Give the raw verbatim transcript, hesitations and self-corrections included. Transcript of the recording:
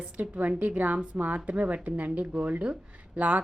Just twenty grams మాత్రమే పట్టిందండి gold. Lock.